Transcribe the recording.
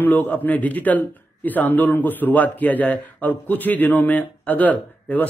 लोग अपने डिजिटल इस आंदोलन को शुरुआत किया जाए और कुछ ही दिनों में अगर व्यवस्था।